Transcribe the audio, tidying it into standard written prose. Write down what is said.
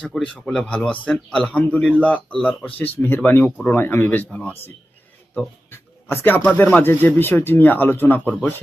আশা করি সকলে ভালো আছেন। আলহামদুলিল্লাহ, আল্লাহর অশেষ মেহেরবানি ও করুণায় আমি বেশ ভালো আছি। তো আজকে আপনাদের মাঝে যে বিষয়টি নিয়ে আলোচনা করব।